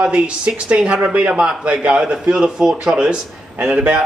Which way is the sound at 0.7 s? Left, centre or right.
Right.